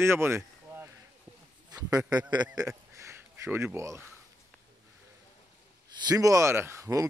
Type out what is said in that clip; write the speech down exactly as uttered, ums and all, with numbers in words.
Hein, japonês? Show de bola. Simbora. Vamos.